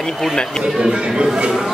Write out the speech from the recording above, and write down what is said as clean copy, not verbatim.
Ani půl dne.